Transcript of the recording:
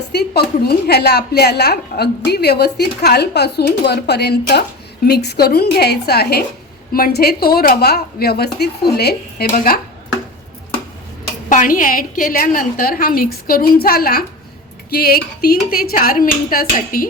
व्यवस्थित पकडून ह्याला आपल्याला अगदी व्यवस्थित खालपासून वरपर्यंत मिक्स करून घ्यायचं आहे, म्हणजे तो रवा व्यवस्थित फुलेल. हे बघा, पाणी ॲड केल्यानंतर हा मिक्स करून झाला की एक 3 ते 4 मिनिटासाठी.